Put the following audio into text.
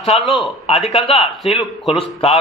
రాష్ట్రాల్లో అధికంగా స్త్రీలు కొలుస్తారు.